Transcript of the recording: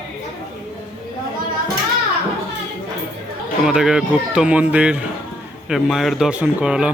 তোমাদেরকে গুপ্ত মন্দির মায়ের দর্শন করালাম।